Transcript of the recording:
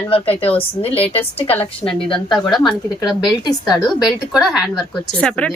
Hand work అయితే వస్తుంది. Latest collection అండి ఇదంతా కూడా. మనకి ఇక్కడ బెల్ట్ ఇస్తాడు, బెల్ట్ కూడా హ్యాండ్ వర్క్ వచ్చేస్తుంది. సెపరేట్.